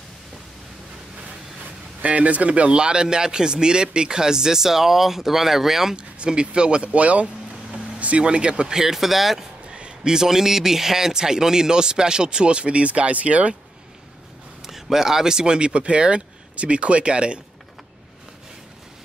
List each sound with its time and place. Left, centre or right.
2.0 s a man's voice: right; by 5.9 s centre
5.9 s speech: right
8.7 s a man's voice: centre
9.7 s a sound: right
10.1 s speech: centre; by 13.6 s right
14.7 s speech: centre; by 17.4 s right